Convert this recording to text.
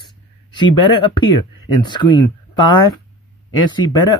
She better appear in Scream 5, and she better